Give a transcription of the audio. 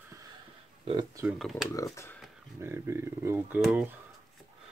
Let's think about that. Maybe we'll go.